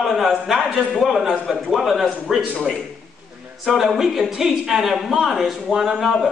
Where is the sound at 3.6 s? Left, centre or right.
Centre.